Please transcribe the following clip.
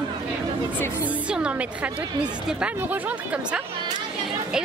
C'est fou. Si on en mettra d'autres, n'hésitez pas à nous rejoindre comme ça. Et